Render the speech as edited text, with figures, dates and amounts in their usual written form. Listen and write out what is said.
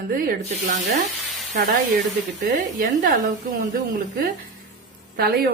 வந்து எடுத்துக்கலாங்க. கடாய் எடுத்துக்கிட்டு எந்த அளவுக்கு வந்து உங்களுக்கு தலையோட.